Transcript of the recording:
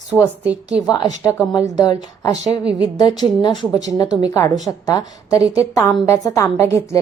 स्वस्तिक किंवा अष्टकमल दल असे विविध चिन्ह, शुभचिन्ह तुम्ही काढू शकता. तर इथे तांब्याचा तांब्या घेतलेला.